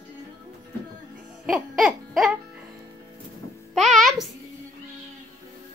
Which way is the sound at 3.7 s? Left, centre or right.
Centre.